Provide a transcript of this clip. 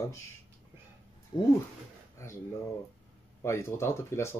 Lunch. Ouh! I don't know. Ouais, il est trop tard, t'as pris la sauce.